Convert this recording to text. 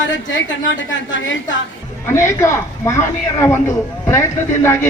ಭಾರತ್, ಜೈ ಕರ್ನಾಟಕ ಅಂತ ಹೇಳ್ತಾ. ಅನೇಕ ಮಹನೀಯರ ಒಂದು ಪ್ರಯತ್ನದಿಂದಾಗಿ.